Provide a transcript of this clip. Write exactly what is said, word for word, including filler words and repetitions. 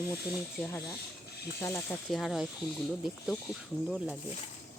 মতনই চেহারা, বিশাল আকার চেহারা হয় ফুলগুলো, দেখতেও খুব সুন্দর লাগে।